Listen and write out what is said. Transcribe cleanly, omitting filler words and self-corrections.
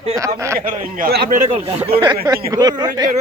আপনি রোহিঙ্গা। আপনি এটা কলকাতা। গরু রোহিঙ্গা।